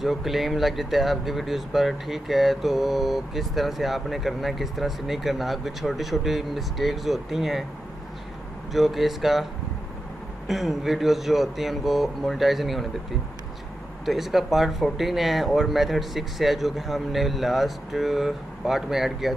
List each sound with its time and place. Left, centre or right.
0.0 s speech: centre
8.7 s speech: centre
10.5 s speech: centre
14.0 s speech: centre